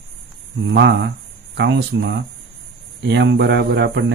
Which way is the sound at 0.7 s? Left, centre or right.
Right.